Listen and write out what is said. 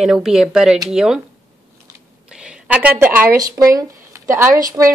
And it'll be a better deal. I got the Irish Spring. The Irish Spring.